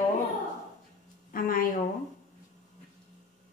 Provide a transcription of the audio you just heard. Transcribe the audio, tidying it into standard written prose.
A maior.